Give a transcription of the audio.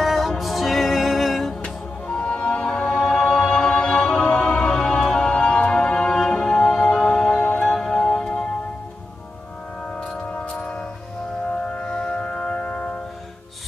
Chances.